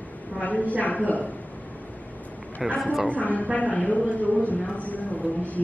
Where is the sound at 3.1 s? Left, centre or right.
Left.